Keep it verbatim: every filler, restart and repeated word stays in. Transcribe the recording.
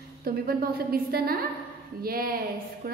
तुम्ही पण पावसात भिजता ना? येस.